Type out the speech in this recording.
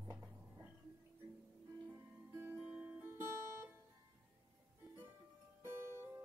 (no speech)